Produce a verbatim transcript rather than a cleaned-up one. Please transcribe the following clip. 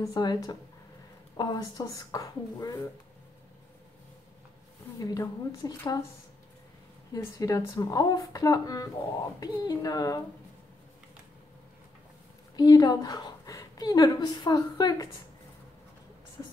Seite. Oh, ist das cool. Hier wiederholt sich das. Hier ist wieder zum Aufklappen. Oh, Biene. Wieder. Biene, du bist verrückt. Ist das